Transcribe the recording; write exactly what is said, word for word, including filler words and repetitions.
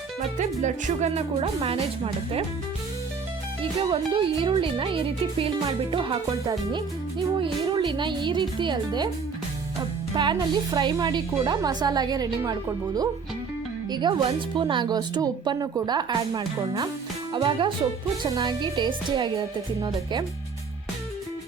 ಮತ್ತು ಬ್ಲಡ್ ಶುಗರ್ನ ಕೂಡ ಮ್ಯಾನೇಜ್ ಮಾಡುತ್ತೆ. ಈಗ ಒಂದು ಈರುಳ್ಳಿನ ಈ ರೀತಿ ಪೀಲ್ ಮಾಡಿಬಿಟ್ಟು ಹಾಕ್ಕೊಳ್ತಾ ಇದ್ದೀನಿ. ನೀವು ಈರುಳ್ಳಿನ ಈ ರೀತಿ ಅಲ್ಲದೆ ಪ್ಯಾನಲ್ಲಿ ಫ್ರೈ ಮಾಡಿ ಕೂಡ ಮಸಾಲಾಗೆ ರೆಡಿ ಮಾಡ್ಕೊಳ್ಬೋದು. ಈಗ ಒಂದು ಸ್ಪೂನ್ ಆಗೋಷ್ಟು ಉಪ್ಪನ್ನು ಕೂಡ ಆ್ಯಡ್ ಮಾಡ್ಕೊಳ್ಳೋಣ. ಆವಾಗ ಸೊಪ್ಪು ಚೆನ್ನಾಗಿ ಟೇಸ್ಟಿಯಾಗಿರುತ್ತೆ ತಿನ್ನೋದಕ್ಕೆ.